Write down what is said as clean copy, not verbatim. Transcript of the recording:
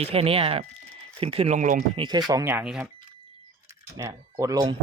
มีแค่นี้ครับขึ้นขึ้นลงลงมีแค่สองอย่างนี้ครับ เนี่ยกดลง